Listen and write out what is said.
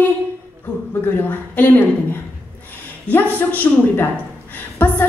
Фу, выговорила, элементами. Я все к чему, ребят? Пассажиры.